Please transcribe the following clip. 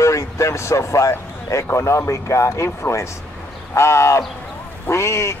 In terms of economic influence. We